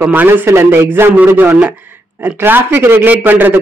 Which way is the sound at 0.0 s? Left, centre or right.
Right.